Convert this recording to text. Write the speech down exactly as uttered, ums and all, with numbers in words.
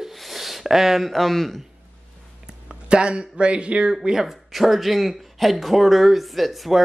And, um, then right here we have charging headquarters. That's where